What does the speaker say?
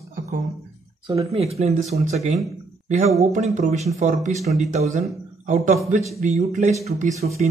Account. So let me explain this once again. We have opening provision for rupees 20,000, out of which we utilized rupees 15.